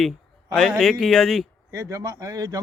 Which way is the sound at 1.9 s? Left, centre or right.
Right.